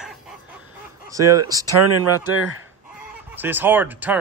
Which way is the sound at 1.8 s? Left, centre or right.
Right.